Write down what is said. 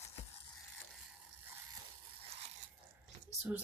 This was